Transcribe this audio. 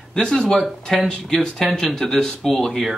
This is what gives tension to this spool here.